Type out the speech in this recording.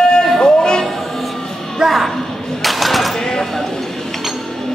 Hold it. Rock.